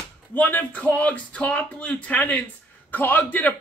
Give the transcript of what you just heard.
One of Cog's top lieutenants. Cog did a